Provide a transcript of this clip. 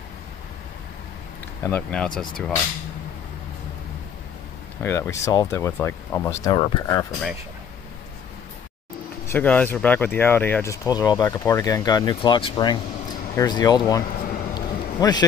And look, now it says too high. Look at that, we solved it with like almost no repair information. So guys, we're back with the Audi. I just pulled it all back apart again, got a new clock spring. Here's the old one. I want to show